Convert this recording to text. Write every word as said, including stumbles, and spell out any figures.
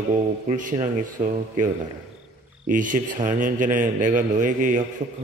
불신앙에서 깨어나라. 이십사 년 전에 내가 너에게 약속한